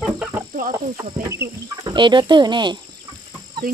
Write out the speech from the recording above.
Ê đua tử nè.